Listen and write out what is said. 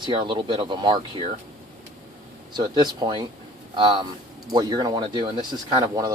See our little bit of a mark here. So at this point, what you're going to want to do, and this is kind of one of